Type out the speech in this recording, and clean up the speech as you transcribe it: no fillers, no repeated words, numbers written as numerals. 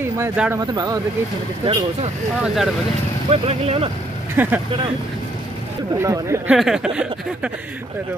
म जाडो मात्र भयो, अरू केही छैन त्यस्तो। जाडो भएको छ? अँ जाडो भयो कि। खोइ ब्ल्याङ्केट ल्याउ न।